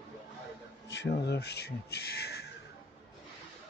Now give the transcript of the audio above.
55.